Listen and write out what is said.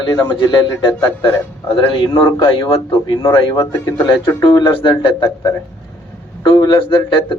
ನಮ್ಮ ಜಿಲ್ಲೆಯಲ್ಲಿ ಡೆತ್ ಆಗ್ತಾರೆ. ಅದರಲ್ಲಿ 250, 250ಕ್ಕಿಂತಲೂ ಹೆಚ್ಚು ಟೂ ವೀಲರ್ಸ್ದಲ್ಲಿ ಡೆತ್ ಆಗ್ತಾರೆ. Two ವೀಲರ್ಸ್ದಲ್ಲಿ death.